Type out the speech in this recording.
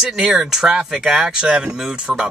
Sitting here in traffic, I actually haven't moved for about